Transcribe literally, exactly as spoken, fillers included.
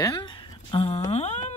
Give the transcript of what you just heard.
Um.